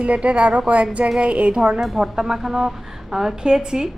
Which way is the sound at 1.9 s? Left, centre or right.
Centre.